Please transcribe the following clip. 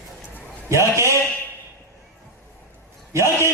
ಯಾಕೆ ಯಾಕೆ?